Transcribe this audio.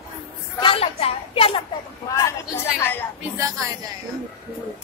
क्या लगता है, क्या लगता है तुमको? कुछ नहीं, पिज्जा खाया जाएगा।